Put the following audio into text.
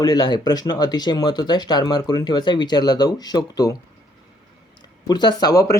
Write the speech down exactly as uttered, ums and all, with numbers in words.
आहे. प्रश्न अतिशय महत्त्वाचा आहे, स्टार मार्क करून ठेवायचा, विचारला जाऊ शकतो. पुढचा सहावा प्रश्न.